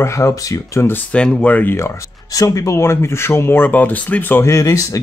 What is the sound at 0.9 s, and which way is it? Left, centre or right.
Speech, centre.